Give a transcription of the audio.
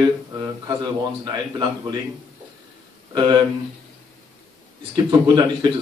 Kassel war uns in allen Belangen überlegen. Es gibt vom Grund her nicht viel zu